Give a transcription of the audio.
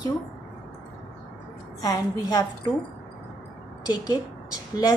And we have to take it less.